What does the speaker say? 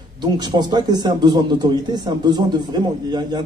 Donc je pense pas que c'est un besoin de notoriété, c'est un besoin de vraiment. Il y a un